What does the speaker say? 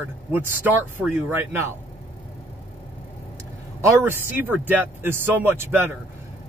would start for you right now. Our receiver depth is so much better.